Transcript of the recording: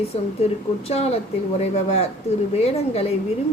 வீசும் திருக்குற்றாலத்தில் உறைபவர். திருவேடங்களை விரும்பி.